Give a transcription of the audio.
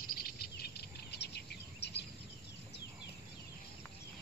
(no speech)